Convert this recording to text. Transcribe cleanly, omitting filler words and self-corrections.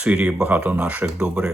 Сирії багато наших добрих.